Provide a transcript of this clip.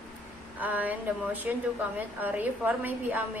And the motion to commit a reform may be amended.